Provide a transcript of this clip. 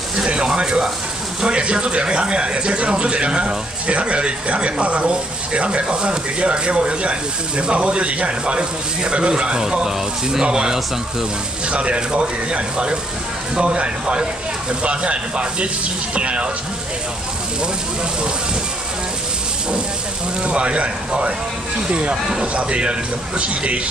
这两行的啊，所以车出一人行的，车这拢出一人啊，一行的一行的100块，一行的130，第二个五六只，200块就是啥200了，200块啦。今天还要上课吗？三块200块一个200了，200块200了，200啥200，这是真正哦，200啥200来，四块啊，三块啊，四块。